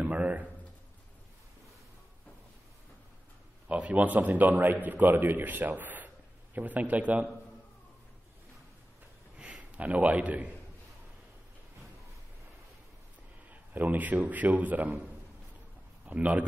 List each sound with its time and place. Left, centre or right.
0.0 s a sound: right
3.6 s a man's voice: right
9.4 s a man's voice: centre
13.5 s a man's voice: right
16.1 s a man's voice: right